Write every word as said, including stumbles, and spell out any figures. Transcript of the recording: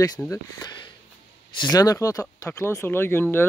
Sizlerdir. Sizlerin aklına ta- takılan soruları gönderen.